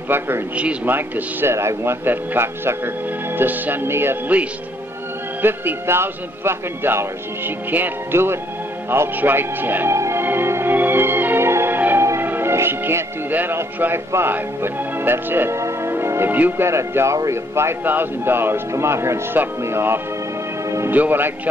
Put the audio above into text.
Fucker, and she's my cassette. I want that cocksucker to send me at least 50,000 fucking dollars. If she can't do it, I'll try 10. If she can't do that, I'll try 5, but that's it. If you've got a dowry of $5,000, come out here and suck me off. Do what I tell.